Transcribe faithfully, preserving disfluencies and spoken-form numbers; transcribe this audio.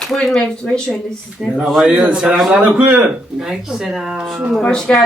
Buyurun Mevlüt Bey, şöyle siz de. Merhaba, selamünaleyküm. Aleykümselam. Hoş geldiniz.